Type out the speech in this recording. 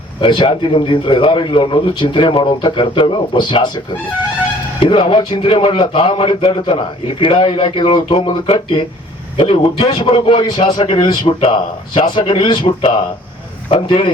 ಶಾಂತಿ ನೆಮ್ಮದಿಯಿಂದ ಇದಾರ ಇಲ್ಲ ಅನ್ನೋದು ಚಿಂತನೆ ಮಾಡುವಂತ ಕರ್ತವ್ಯ ಒಬ್ಬ ಶಾಸಕಂದು. ಇದ್ರ ಅವಾಗ ಚಿಂತನೆ ಮಾಡಲ್ಲ, ತಾ ಮಾಡಿದ ದಡ್ಡತನ. ಇಲ್ಲಿ ಕ್ರೀಡಾ ಇಲಾಖೆದೊಳಗೆ ತೊಗೊಂಬಂದು ಕಟ್ಟಿ ಅಲ್ಲಿ ಉದ್ದೇಶಪೂರ್ವಕವಾಗಿ ಶಾಸಕ ನಿಲ್ಲಿಸ್ಬಿಟ್ಟ, ಶಾಸಕ ನಿಲ್ಲಿಸ್ಬಿಟ್ಟ ಅಂತೇಳಿ.